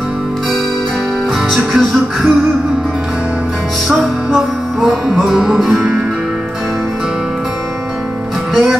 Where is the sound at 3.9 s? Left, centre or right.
Centre.